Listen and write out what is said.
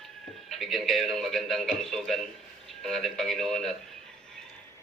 Bigyan kayo ng magandang kalusugan ng ating Panginoon at